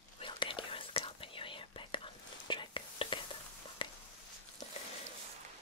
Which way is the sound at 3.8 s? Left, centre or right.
Left.